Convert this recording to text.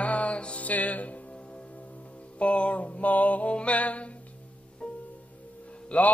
I sit for a moment.